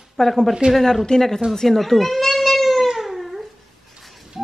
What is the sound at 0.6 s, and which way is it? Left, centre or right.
Speech, right.